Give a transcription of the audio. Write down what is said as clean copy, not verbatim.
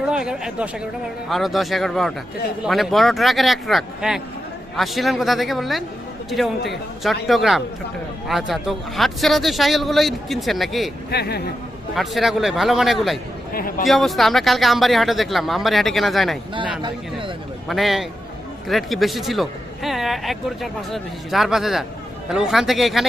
10, 11টা, 12টা। আরো 10, 11, 12টা, মানে বড় ট্রাকের এক ট্রাক। হ্যাঁ। আসছিলেন কোথা থেকে বললেন? চিটাগং থেকে। চট্টগ্রাম। চট্টগ্রাম। আচ্ছা, তো হাটসেরা যে সাইকেলগুলোই কিনছেন নাকি? হ্যাঁ। হাটসেরাগুলোই ভালো মানে গুলাই। হ্যাঁ। কি অবস্থা? আমরা কালকে আমবাড়ি হাটে দেখলাম, আমবাড়ি হাটে কেনা যায় নাই? না, কেনা। মানে রেট কি বেশি ছিল? হ্যাঁ, এক করে 4-5 হাজার বেশি ছিল। 4-5 হাজার। তাহলে ওখান থেকে এখানে।